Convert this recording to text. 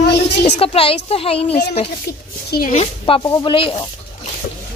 इसका प्राइस तो है ही नहीं इस पे। पापा को बोले।